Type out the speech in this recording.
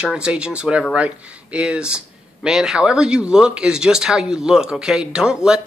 Insurance agents, whatever, right, is, man, however you look is just how you look, okay? Don't let